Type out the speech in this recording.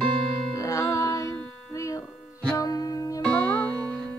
The life feels from your mind.